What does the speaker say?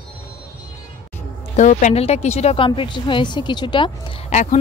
তো প্যান্ডেলটা কিছুটা কমপ্লিট হয়েছে, কিছুটা এখন।